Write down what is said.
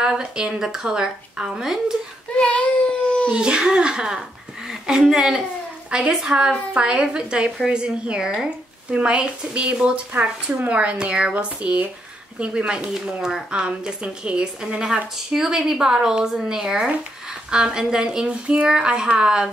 In the color almond. Yeah. And then I just have 5 diapers in here. We might be able to pack 2 more in there. We'll see. I think we might need more just in case. And then I have 2 baby bottles in there. And then in here I have